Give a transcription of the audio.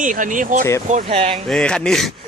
นี่คันนี้โคตร เชฟ โคตรแพง นี่คันนี้